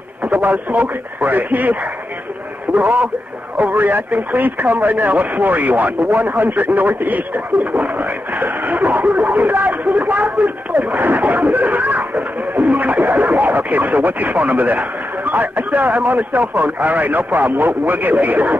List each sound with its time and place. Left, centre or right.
0.2 s a man's voice: right